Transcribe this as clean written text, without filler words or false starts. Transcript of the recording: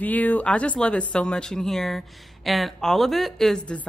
View. I just love it so much in here, and all of it is designed.